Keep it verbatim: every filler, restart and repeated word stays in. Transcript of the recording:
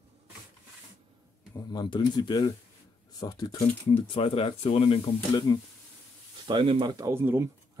Man prinzipiell sagt, die könnten mit zwei, drei Aktionen den kompletten Steinemarkt außenrum.